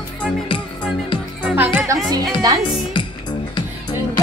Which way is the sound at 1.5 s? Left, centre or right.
Right.